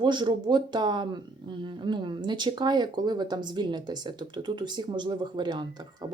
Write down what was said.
Ж робота, ну, не чекає, коли ви там звільнитеся. Тобто тут у всіх можливих варіантах. Або